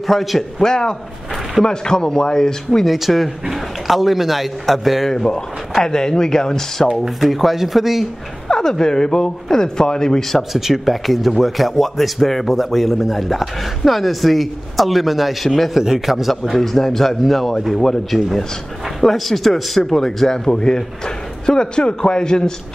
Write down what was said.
Approach it? Well, the most common way is we need to eliminate a variable, and then we go and solve the equation for the other variable, and then finally we substitute back in to work out what this variable that we eliminated are, known as the elimination method. Who comes up with these names? I have no idea. What a genius. Let's just do a simple example here. So we've got two equations.